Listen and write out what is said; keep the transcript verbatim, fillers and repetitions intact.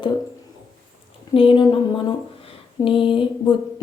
నేను నమ్మను. నీ.